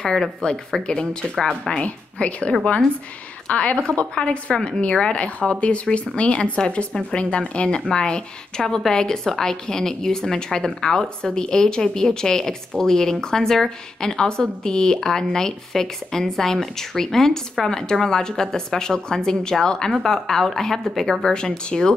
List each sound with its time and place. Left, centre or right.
0.0 s a woman's voice: centre
1.8 s a woman's voice: left